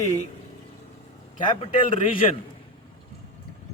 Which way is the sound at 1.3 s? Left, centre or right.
Left.